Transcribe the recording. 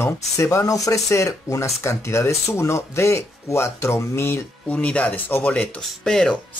Se van a ofrecer unas cantidades 1 de 4000 unidades o boletos. Pero